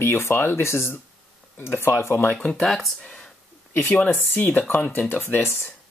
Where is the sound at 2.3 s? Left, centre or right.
Centre.